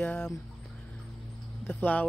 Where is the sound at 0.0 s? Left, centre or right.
Left.